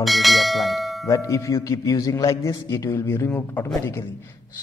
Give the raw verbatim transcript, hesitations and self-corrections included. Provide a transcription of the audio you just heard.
Already applied. But if you keep using like this, it will be removed automatically.